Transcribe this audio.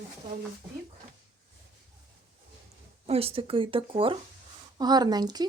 Ставлю в бік. Ось такий декор. Гарненький.